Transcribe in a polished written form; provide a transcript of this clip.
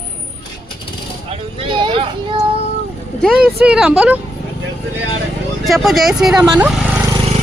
జై శ్రీరామ్ బోలు, చెప్పు జై శ్రీరామ్ అను.